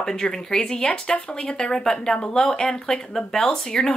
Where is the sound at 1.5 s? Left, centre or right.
Centre.